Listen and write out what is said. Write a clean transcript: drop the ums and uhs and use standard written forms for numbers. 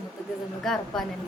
होतं त्याच्यामुळे गार पाण्याने.